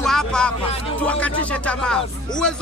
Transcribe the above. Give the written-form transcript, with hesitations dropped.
Hapa hapa tuwakatishe tamaa. Uwezo.